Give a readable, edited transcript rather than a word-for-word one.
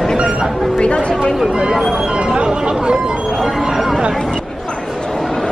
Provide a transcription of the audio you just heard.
俾多次機會佢咯。